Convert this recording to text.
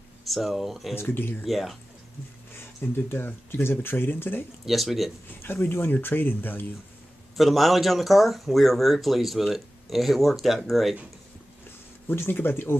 So that's good to hear. Yeah. And did you guys have a trade-in today? Yes, we did. How did we do on your trade-in value? For the mileage on the car, we are very pleased with it. It worked out great. What do you think about the